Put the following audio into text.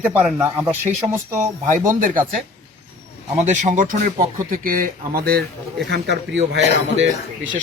পারেন না, আমরা সেই সমস্ত ভাই বোনদের কাছে আমাদের সংগঠনের পক্ষ থেকে, আমাদের এখানকার প্রিয় ভাইয়ের, আমাদের বিশেষ।